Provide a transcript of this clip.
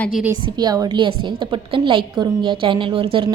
माझी रेसिपी आवडली असेल तर पटकन लाईक करून घ्या. चॅनलवर जर.